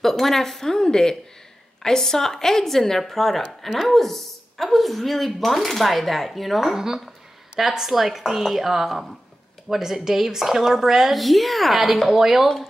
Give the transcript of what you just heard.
But when I found it, I saw eggs in their product, and I was really bummed by that, you know? Mm-hmm. That's like the, what is it, Dave's Killer Bread? Yeah. Adding oil.